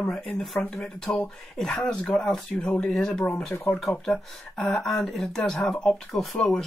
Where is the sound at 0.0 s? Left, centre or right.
Centre.